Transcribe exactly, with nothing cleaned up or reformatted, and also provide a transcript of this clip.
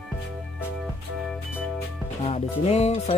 Nah, di sini saya